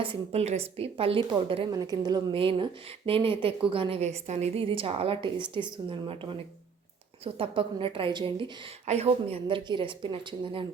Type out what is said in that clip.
Simple recipe, పల్లీ పౌడరే మనకి ఇందులో మెయిన్. నేనైతే ఎక్కువగానే వేస్తాను. ఇది చాలా టేస్ట్ ఇస్తుంది అనమాట మనకి. సో తప్పకుండా ట్రై చేయండి. I hope మీ అందరికీ రెసిపీ నచ్చిందని.